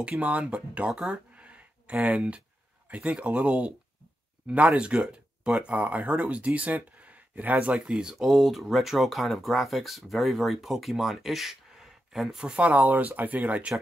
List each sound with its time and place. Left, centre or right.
0.2 s speech: right
1.3 s a sound: right
2.9 s speech: right
4.7 s speech: centre